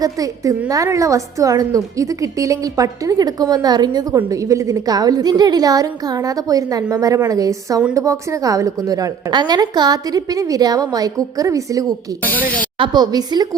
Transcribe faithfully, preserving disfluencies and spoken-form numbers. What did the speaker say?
അകത്ത് തിന്നാനുള്ള വസ്തുവാണെന്നും ഇത് കിട്ടിയില്ലെങ്കിൽ പട്ടിണി കിടക്കുമെന്ന് അറിഞ്ഞതുകൊണ്ട് ഇവരിതിന് കാവൽ. ഇതിന്റെ ഇടയിൽ ആരും കാണാതെ പോയൊരു നന്മമരമാണ് ഗൈസ് സൗണ്ട് ബോക്സിന് കാവലിക്കുന്ന ഒരാൾ. അങ്ങനെ കാത്തിരിപ്പിന് വിരാമമായി കുക്കർ വിസിൽ കൂക്കി. അപ്പോ വിസിൽ.